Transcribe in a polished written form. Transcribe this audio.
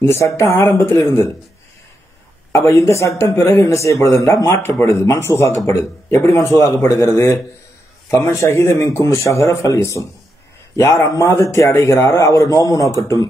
இந்த சட்டம் ஆரம்பத்தில் இருந்தது. அப்ப இந்த சட்டம் பிறகு என்ன செய்யப்படுது என்றால் மாற்றப்படுது, மன்சூகாக்கப்படுது. எப்படி மன்சூகாக்கப்படுகிறது? ஃபமன் ஷஹீத மின்கும் ஷஹர ஃபல்யசும், யார் அம்மாதத்தை அடைகிறாரோ அவர் நோம்பு நோக்கட்டும்.